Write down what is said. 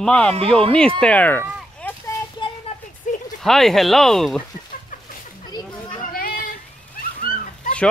Mom, yo, mister. Este quiere una piscina. Hi, hello.